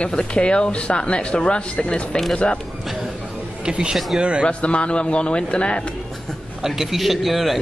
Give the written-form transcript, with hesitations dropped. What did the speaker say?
For the KO, sat next to Russ, sticking his fingers up. Give you shit urine. Russ, the man who haven't got no internet. And give you shit urine.